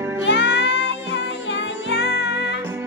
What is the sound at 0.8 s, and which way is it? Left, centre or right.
Music, left.